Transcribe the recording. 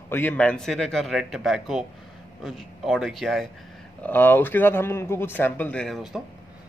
और ये मैनसेरा का red tobacco order किया है। उसके साथ हम उनको कुछ सैंपल दे रहे हैं दोस्तों।